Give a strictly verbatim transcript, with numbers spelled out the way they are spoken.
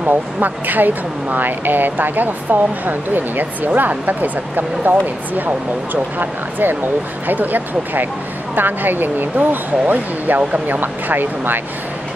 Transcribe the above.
冇默契同埋誒大家個方向都仍然一致，好難得。其實咁多年之後冇做 partner，即係冇喺度一套劇，但係仍然都可以有咁有默契同埋。